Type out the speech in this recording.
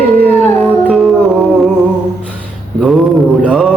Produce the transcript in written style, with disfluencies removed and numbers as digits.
মতো গোলাপ।